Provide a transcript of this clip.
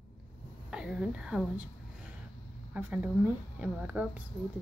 I heard how much my friend told me in Black Ops 3.